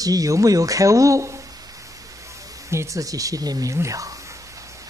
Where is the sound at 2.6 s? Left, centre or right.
Right.